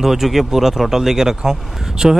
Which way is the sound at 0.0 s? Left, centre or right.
Centre.